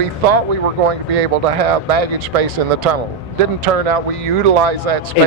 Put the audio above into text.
We thought we were going to be able to have baggage space in the tunnel. Didn't turn out. We utilized that space.